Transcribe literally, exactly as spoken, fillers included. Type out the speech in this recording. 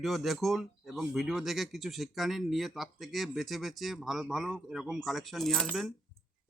Video দেখুন এবং video দেখে কিছু শিক্ষা নিন, নিয়ে তার থেকে বেছে বেছে ভালো ভালো এরকম কালেকশন নিয়ে আসবেন।